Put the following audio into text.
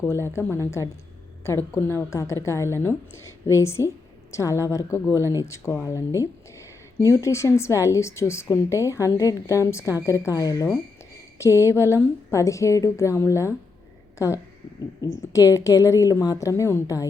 గోలాక మనం కడుక్కున్న కాకరకాయలను వేసి చాలా వరకు గోలనిచ్చుకోవాలండి. న్యూట్రిషన్స్ వాల్యూస్ చూసుకుంటే 100 గ్రామ్స్ కాకరకాయలో కేవలం 17 గ్రాముల కేలరీలు మాత్రమే ఉంటాయి.